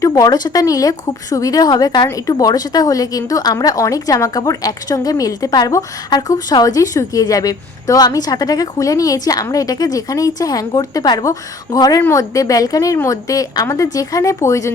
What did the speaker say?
একটু বড় ছাতা নিলে খুব সুবিধে হবে, কারণ একটু বড় ছাতা হলে কিন্তু আমরা অনেক জামা কাপড় একসঙ্গে মেলতে পারবো আর খুব সহজেই শুকিয়ে যাবে। তো আমি ছাতাটাকে খুলে নিয়েছি। আমরা এটাকে যেখানে ইচ্ছে হ্যাং করতে পারবো, ঘরের মধ্যে, ব্যালকনির মধ্যে, আমাদের যেখানে প্রয়োজন।